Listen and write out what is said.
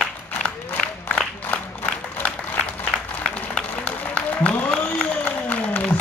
Oh yes.